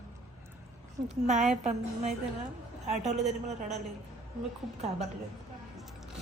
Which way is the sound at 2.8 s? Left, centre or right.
Centre.